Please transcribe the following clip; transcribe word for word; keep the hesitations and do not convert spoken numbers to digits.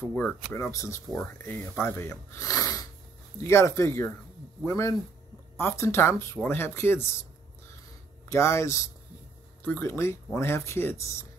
For work. Been up since four A M, five A M. You gotta figure, women oftentimes wanna have kids. Guys frequently wanna have kids.